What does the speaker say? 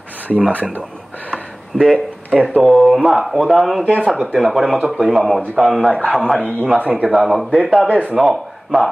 すいません、どうも。で、まあ、横断検索っていうのは、これもちょっと今もう時間ないからあんまり言いませんけど、データベースの、まあ、